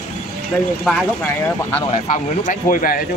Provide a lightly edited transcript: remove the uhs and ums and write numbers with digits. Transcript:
Đây ba gốc này bọn Hà Nội Hải Phòng lúc đánh thôi về chứ.